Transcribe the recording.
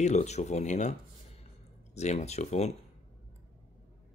لو تشوفون هنا زي ما تشوفون.